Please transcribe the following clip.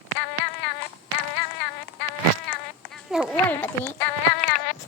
เดี๋ยวอ้วนแบบนี้